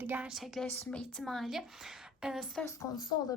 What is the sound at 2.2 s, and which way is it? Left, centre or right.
Speech, centre.